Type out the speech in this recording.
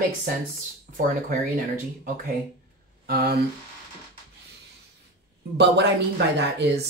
Makes sense for an Aquarian energy. Okay. But what I mean by that is